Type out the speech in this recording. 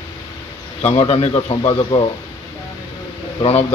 ସାଂଗଠନିକ ସମ୍ପାଦକ ପ୍ରଣବ।